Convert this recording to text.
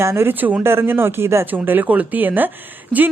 ഞാനൊരു ചൂണ്ടെറിഞ്ഞ് നോക്കിയതാ, ചൂണ്ടയിൽ കൊളുത്തിയെന്ന്.